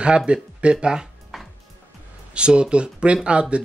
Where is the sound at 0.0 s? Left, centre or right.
Right.